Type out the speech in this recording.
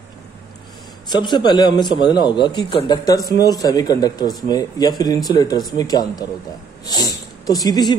सबसे पहले हमें समझना होगा कि कंडक्टर्स में और सेमीकंडक्टर्स में या फिर इंसुलेटर्स में क्या अंतर होता है। तो सीधी सी